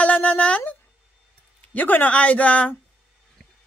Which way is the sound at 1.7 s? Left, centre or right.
Left.